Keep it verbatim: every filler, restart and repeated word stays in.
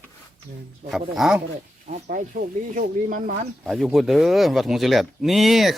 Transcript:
ครับเอา เอาไปโชคดีโชคดีมันมัน อายุพูดเด้อวัดหงส์เสลียดนี่